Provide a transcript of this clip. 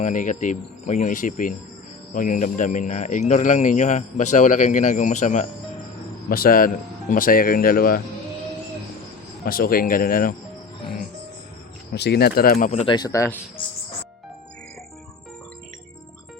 Mga negative, huwag niyong isipin, huwag niyong damdamin ha. Ignore lang ninyo ha. Basta wala kayong ginagawang masama. Basta masaya kayong dalawa. Mas okay yung ganun ano. Sige na, tara, mapunta tayo sa taas.